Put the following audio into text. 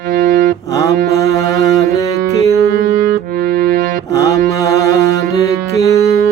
আমার কেউ, আমার কেউ।